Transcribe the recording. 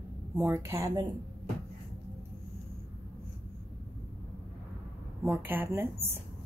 More cabinets.